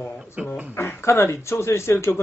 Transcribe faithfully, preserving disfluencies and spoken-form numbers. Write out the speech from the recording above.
そのかなり挑戦してる曲。